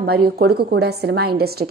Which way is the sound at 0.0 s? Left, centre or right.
Right.